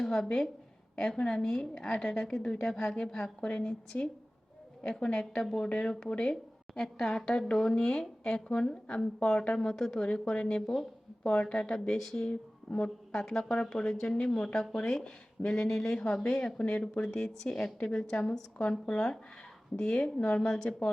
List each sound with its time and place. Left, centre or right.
0.0 s a woman's voice: centre
10.1 s a woman's voice: left
12.3 s speech: left
13.1 s a woman's voice: centre; by 20.9 s left